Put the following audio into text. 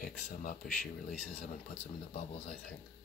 Picks them up as she releases them and puts them in the bubbles, I think.